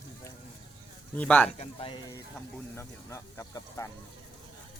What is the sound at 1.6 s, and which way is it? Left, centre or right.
Speech, left.